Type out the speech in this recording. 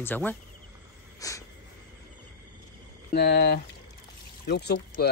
Giống ấy. Lúc xúc.